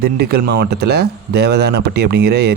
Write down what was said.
திண்டுக்கல் மாவட்டத்தில் தேவதானப்பட்டி அப்படிங்கிற.